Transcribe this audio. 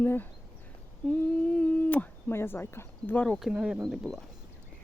Моя зайка. 2 роки, мабуть, не була.